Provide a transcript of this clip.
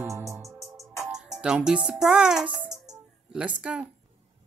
Don't be surprised. Let's go.